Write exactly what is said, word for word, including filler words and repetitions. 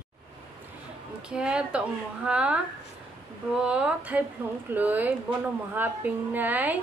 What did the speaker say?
Hingke tongmoha bo thaiphlung klui bono moha pingnai.